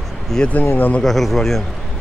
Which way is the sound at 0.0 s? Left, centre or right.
Centre.